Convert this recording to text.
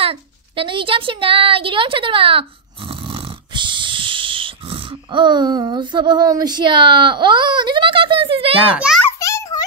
Ben uyuyacağım şimdi ha. Giriyorum çadırıma. Oo, sabah olmuş ya. Oo, ne zaman kalktınız siz be? Ya. Ya sen.